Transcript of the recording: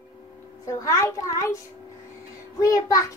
So hi guys, we are back.